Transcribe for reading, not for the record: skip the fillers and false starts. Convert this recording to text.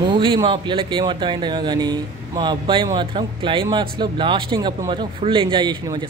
Movie మా పిల్లలకి ఏమర్థమైందో కానీ మా అబ్బాయి మాత్రం క్లైమాక్స్లో బ్లాస్టింగ్ అప్పుడు మాత్రం ఫుల్ ఎంజాయ్ చేసిండు మంచిగా.